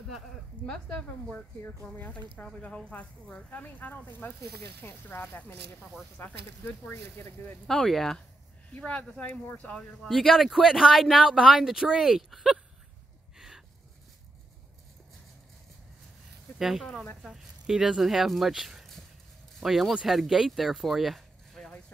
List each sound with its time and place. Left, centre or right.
0.7 s speech: centre; by 7.5 s left
7.6 s speech: centre
8.7 s speech: centre
10.0 s speech: centre
16.5 s speech: centre